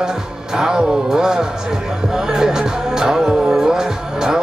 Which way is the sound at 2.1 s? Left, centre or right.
Centre.